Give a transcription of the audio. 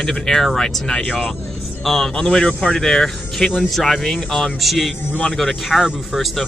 End of an era right tonight, y'all. On the way to a party there, Caitlin's driving. We want to go to Caribou first though.